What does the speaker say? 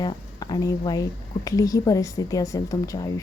आणि वाईट कुठलीही परिस्थिती असेल तुमच्या आयुष्यात.